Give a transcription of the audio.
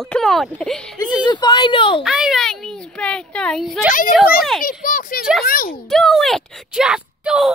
Come on. This is the final. I reckon he's better. He's like Just do it. Just do it. Just do